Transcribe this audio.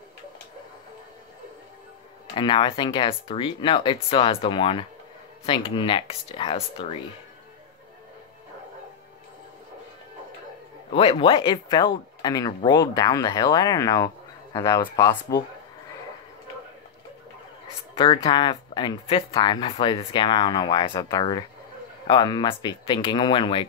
And now I think it has 3. No, it still has the 1. I think next it has 3. Wait, what? It fell, I mean, rolled down the hill? I don't know how that was possible. Third time, I mean, fifth time I played this game. I don't know why I said third. Oh, I must be thinking of Wind Waker.